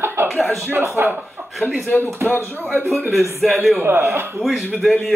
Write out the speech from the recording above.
تلاح الجهة الأخرى، خليت هذوك ترجعوا عاد نهز عليهم ويجبدها لي.